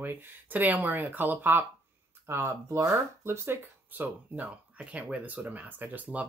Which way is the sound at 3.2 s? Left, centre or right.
Right.